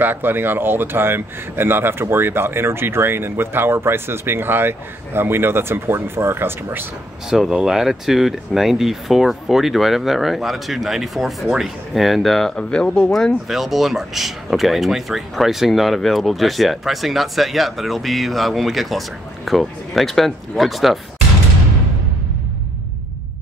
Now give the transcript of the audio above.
Backlighting on all the time and not have to worry about energy drain. And with power prices being high, we know that's important for our customers. So the Latitude 9440, do I have that right? Latitude 9440. And available when? Available in March. Okay. 2023. Pricing not available just yet. Pricing not set yet, but it'll be when we get closer. Cool. Thanks, Ben. Good stuff.